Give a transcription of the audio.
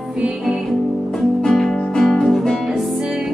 Feet. Listen.